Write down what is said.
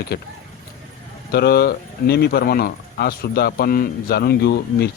Market. तर नेहमीप्रमाणे आजसुद्धा आपण जाणून घेऊ मिरची.